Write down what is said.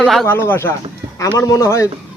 ভালোবাসা আমার মনে হয়।